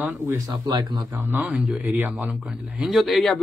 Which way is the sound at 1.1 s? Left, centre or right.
Right.